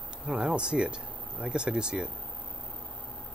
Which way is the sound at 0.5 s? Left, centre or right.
Centre.